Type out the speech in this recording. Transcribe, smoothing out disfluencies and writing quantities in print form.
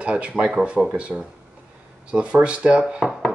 Touch Microfocuser. So the first step